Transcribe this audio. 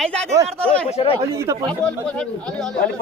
अलि।